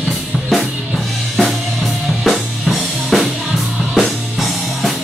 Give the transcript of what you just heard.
(no speech)